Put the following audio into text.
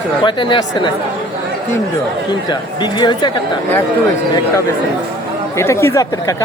কয়টা নিয়ে আসছেন আজকে? তিনটা। তিনটা। বিক্রি হয়েছে একটা? একটু বেশি। একটা বেশি। এটা কি জাতের কাকা?